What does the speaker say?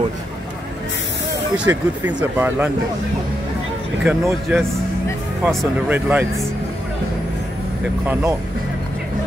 Which are good things about London. You cannot just pass on the red lights. You cannot.